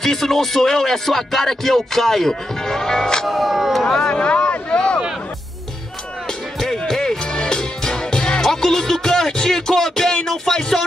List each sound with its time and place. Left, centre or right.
0.0 s music: centre
3.3 s speech: centre
4.0 s a sound: left
6.9 s music: centre